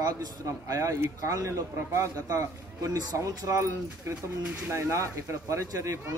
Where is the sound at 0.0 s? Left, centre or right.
Right.